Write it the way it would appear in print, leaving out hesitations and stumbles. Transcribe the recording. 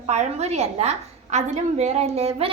പഴംപൊരിയല്ല, അതിലും വേറെ ലെവൽ.